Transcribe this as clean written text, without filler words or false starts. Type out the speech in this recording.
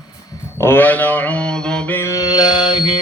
ونعوذ بالله.